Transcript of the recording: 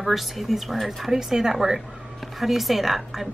Never say these words. How do you say that word? How do you say that?